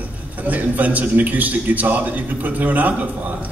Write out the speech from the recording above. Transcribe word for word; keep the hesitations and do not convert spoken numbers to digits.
And they invented an acoustic guitar that you could put through an amplifier.